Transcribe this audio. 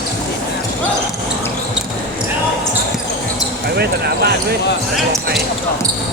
ไปเว้ยสนามบ้านเว้ยลงไป